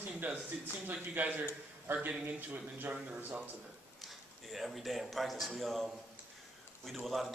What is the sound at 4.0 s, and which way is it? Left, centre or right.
A man's voice, centre.